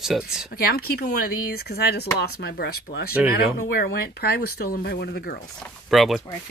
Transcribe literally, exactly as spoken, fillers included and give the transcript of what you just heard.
Sets. Okay, I'm keeping one of these because I just lost my brush blush, and I don't There you go. know where it went. Probably was stolen by one of the girls. Probably. That's where I feel.